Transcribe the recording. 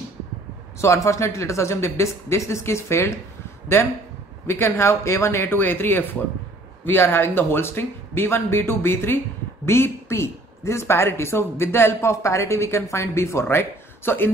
So unfortunately, let us assume that this disk is failed, then we can have A1, A2, A3, A4. We are having the whole string B1, B2, B3, BP. This is parity. So with the help of parity, we can find B4, right? So in